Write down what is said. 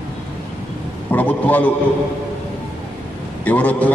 ప్రభుత్వాలు ఎవరొచ్చినా.